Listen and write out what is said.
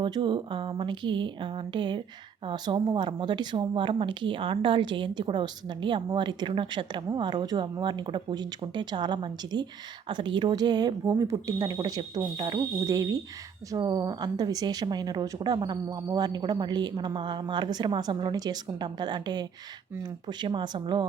రోజు మనకి అంటే సోమవారం, మొదటి సోమవారం మనకి ఆండాళ్ జయంతి కూడా వస్తుందండి. అమ్మవారి తిరునక్షత్రము. ఆ రోజు అమ్మవారిని కూడా పూజించుకుంటే చాలా మంచిది. అసలు ఈ రోజే భూమి పుట్టిందని కూడా చెప్తూ ఉంటారు భూదేవి. సో అంత విశేషమైన రోజు కూడా మనం అమ్మవారిని కూడా మళ్ళీ మనం మార్గశిర మాసంలోనే చేసుకుంటాం కదా, అంటే పుష్యమాసంలో.